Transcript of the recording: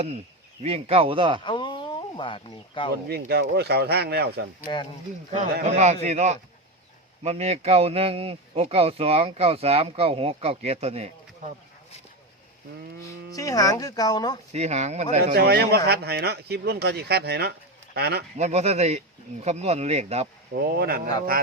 นวิ่งเก้าเด้อ เอาบาทนี่เก้า บนวิ่งเก้าโอ้ยเข่าทางแล้วสัน แม่น วิ่งเก้า มันมาสี่เนาะมันมี91โอ้92 93 96 97ตัวนี้ ครับ สี่หางคือเก่าเนาะ สีหางมันได้ แต่ว่ายังบ่คัดให้เนาะคลิปรุ่นเขาสิคัดให้เนาะตาเนาะ มันบ่ทันได้คำนวณเลขดับ โอ้นั่นน่ะทา